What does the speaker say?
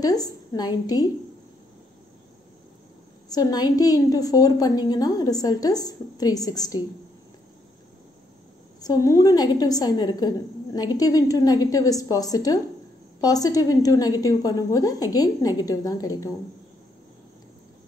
Is 90. So 90 into 4 பண்ணிங்கன்னா result is 360. So மூணு negative sign இருக்குது. Negative into negative is positive, positive into negative பண்ணும்போது again negative தான் கிடைக்கும்.